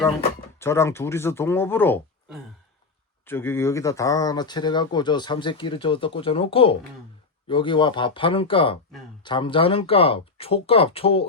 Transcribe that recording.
저랑 둘이서 동업으로 저기 여기다 당 하나 차려갖고 저 삼색기를 저기다 꽂아놓고 여기 와 밥하는 값, 잠자는 값, 초값, 초.